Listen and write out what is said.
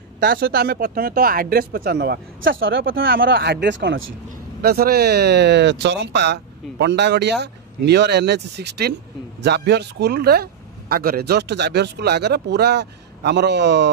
ତା ସହିତ ଆମେ ପ୍ରଥମେ ତ ଆଡ୍ରେସ୍ ପଚାରି ନେବା। ସାର୍, ସର୍ବପ୍ରଥମେ ଆମର ଆଡ୍ରେସ୍ କ'ଣ ଅଛି? ଏଟା sir Charampa, ପଣ୍ଡାଗଡ଼ିଆ, near NH 16, Xavier ସ୍କୁଲରେ ଆଗରେ, just Xavier school ଆଗରେ, ପୁରା ଆମର।